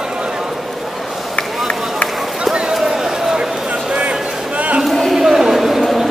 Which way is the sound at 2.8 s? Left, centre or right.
Centre.